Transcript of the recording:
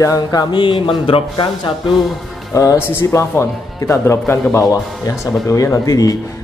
Yang kami mendropkan satu sisi plafon, kita dropkan ke bawah ya sahabat ya. Nanti di